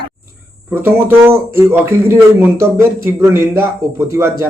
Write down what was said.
প্রথমত এই অখিলগিরির এই মন্তব্যের তীব্র নিন্দা ও প্রতিবাদ।